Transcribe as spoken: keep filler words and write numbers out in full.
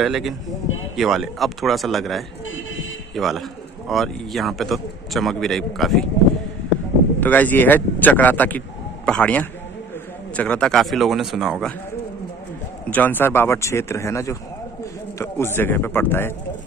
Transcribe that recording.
लेकिन ये वाले अब थोड़ा सा लग रहा है ये वाला, और यहाँ पे तो चमक भी रही काफ़ी। तो गाइज ये है चकराता की पहाड़ियाँ। चकराता काफ़ी लोगों ने सुना होगा, जौनसार बाबर क्षेत्र है ना जो, तो उस जगह पे पड़ता है।